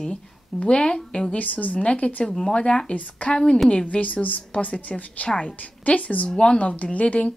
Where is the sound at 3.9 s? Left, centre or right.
Left.